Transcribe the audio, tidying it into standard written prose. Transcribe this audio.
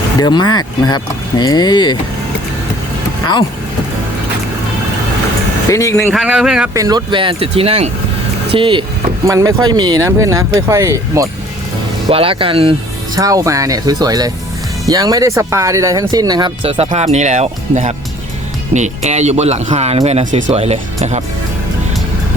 เดิมมากนะครับ นี่ เอา เป็นอีกหนึ่งคันครับเพื่อนครับ เป็นรถแวน7ที่นั่ง ที่มันไม่ค่อยมีนะเพื่อนนะไม่ค่อยหมด วาระการเช่ามาเนี่ยสวยๆเลย ยังไม่ได้สปาใดๆทั้งสิ้นนะครับเจอสภาพนี้แล้วนะครับ นี่แอร์อยู่บนหลังคานะเพื่อนนะสวยๆเลยนะครับ